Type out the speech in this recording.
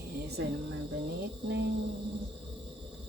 ใส่น้ำมันไปนิดนึง